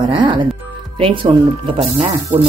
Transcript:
வரேன். ஃப்ரெண்ட்ஸ், ஒன்று இதை பாருங்களேன், ஒன்று.